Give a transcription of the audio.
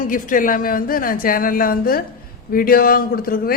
Gift எல்லாமே வந்து நான் சேனலில் வந்து வீடியோவாகவும் கொடுத்துருக்குறேன்.